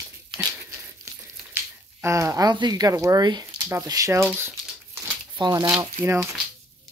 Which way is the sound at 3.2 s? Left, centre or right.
Right.